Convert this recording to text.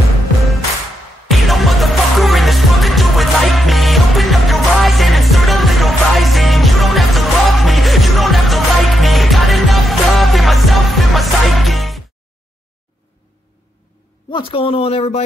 Ain't no motherfucker in this world could do it like me. Open up your eyes and insert a little rising. You don't have to love me, you don't have to like me. Got enough love in myself, in my psyche. What's going on, everybody?